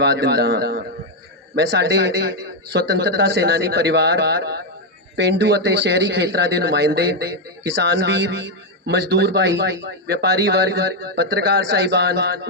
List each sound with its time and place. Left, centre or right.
0.0 s a man's voice: right